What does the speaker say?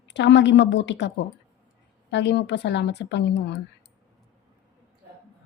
Tsaka maging mabuti ka po. Lagi magpasalamat sa Panginoon.